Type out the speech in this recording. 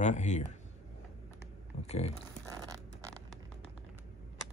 Right here. Okay.